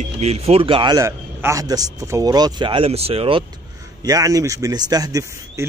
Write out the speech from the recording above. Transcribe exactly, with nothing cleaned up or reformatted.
بالفرجة على أحدث التطورات في عالم السيارات. يعني مش بنستهدف.